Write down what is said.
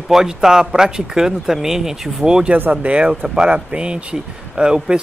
Pode estar praticando também, gente, voo de asa delta, parapente, o